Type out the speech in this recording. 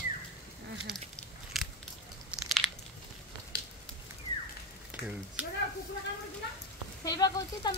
ଖେଳୁଛି। ସେଇବା କହୁଛି। ତମେ।